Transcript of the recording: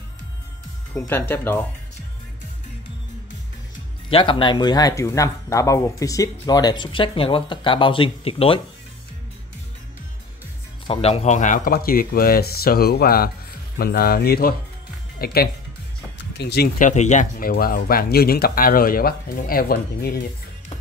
Khung tranh chép độ. Giá cặp này 12 triệu 5 đã bao gồm phí ship, lo đẹp xuất sắc nha các bác, tất cả bao zin tuyệt đối. Hoạt động hoàn hảo, các bác chỉ việc về sở hữu và mình nghi thôi. Kênh zin theo thời gian, mèo vàng như những cặp AR vậy các bác, những Evan thì nghi.